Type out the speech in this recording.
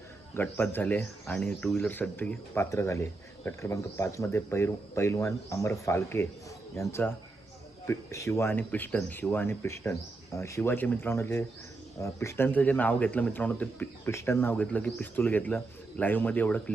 गटपात झाले आणि टू व्हीलरसाठी पात्र झाले. गट क्रमांक 5मध्ये पैलवान अमर फालके यांचा शिवा आणि पिस्टन, शिवा आणि पिस्टन. शिवाचे मित्रांनो, जे पिस्टनचं जे नाव घेतलं मित्रांनो, ते पिस्टन नाव घेतलं की पिस्तूल घेतलं लाईव्हमध्ये एवढं.